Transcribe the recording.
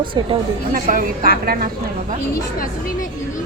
সেটাও দেখি। না, কাঁকড়া নাচ নয় বাবা। ইলিশ পাতুরি না ইলিশ।